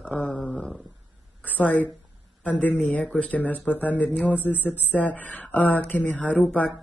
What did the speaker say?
Kësaj pandemie, kushtimisht po them mirënjohëse, sepse kemi harru pak.